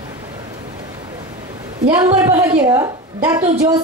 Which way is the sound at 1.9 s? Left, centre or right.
Centre.